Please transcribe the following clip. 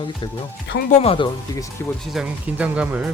되고요. 평범하던 기계식 키보드 시장에 긴장감을